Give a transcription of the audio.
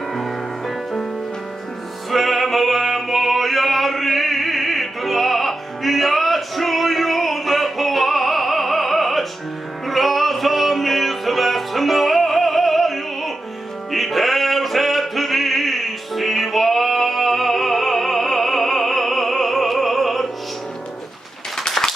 Земле моя рідна, я чую, не плач, разом із весною іде вже твій сівач.